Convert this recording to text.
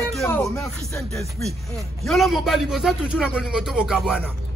Kembo, merci Saint-Esprit. Yo na mobali boza toujours na bolingo to bokabwana?